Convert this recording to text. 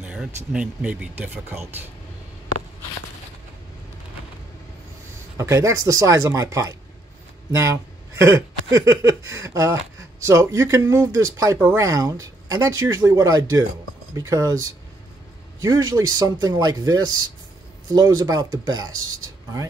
There, it may be difficult. Okay, that's the size of my pipe. Now, so you can move this pipe around, and that's usually what I do, because usually something like this flows about the best, right?